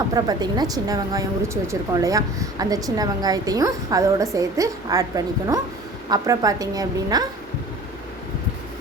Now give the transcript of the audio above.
அப்புறம் பார்த்திங்கன்னா சின்ன வெங்காயம் உரித்து வச்சுருக்கோம் இல்லையா, அந்த சின்ன வெங்காயத்தையும் அதோடு சேர்த்து ஆட் பண்ணிக்கணும். அப்புறம் பார்த்திங்க அப்படின்னா.